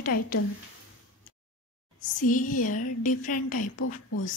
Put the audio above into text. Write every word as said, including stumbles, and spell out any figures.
Title. See here different type of pose.